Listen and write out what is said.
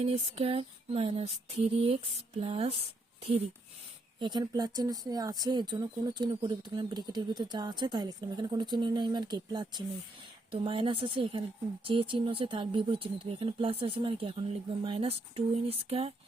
N square minus three x plus three। এখানে plus চিহ্ন আছে, এর জন্য কোনো চিহ্ন পরিবর্তন করলাম, ব্রেকেটের ভিতর যা আছে তাই লিখলাম। এখানে কোনো চিহ্ন নেই মানে কি? প্লাস চিহ্ন। তো মাইনাস আছে, এখানে যে চিহ্ন আছে তার বিপরীত চিহ্ন দেবে। এখানে প্লাস আছে মানে কি? এখন লিখবো minus two N square.